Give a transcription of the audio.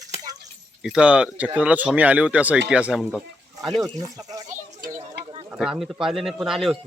इथं चक्रधर स्वामी आले होते असा इतिहास आहे म्हणतात. आले होते ना सर. आता आम्ही तर पाहिले नाही, पण आले होते.